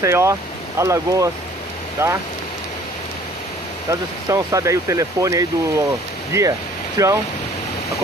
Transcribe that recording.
Maceió, Alagoas, tá? Na descrição, sabe aí o telefone aí do guia Tião.